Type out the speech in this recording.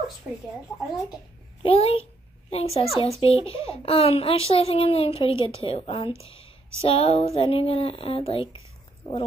Looks pretty good. I like it. Really? Thanks, SESB. Actually, I think I'm doing pretty good too. So then you're gonna add like little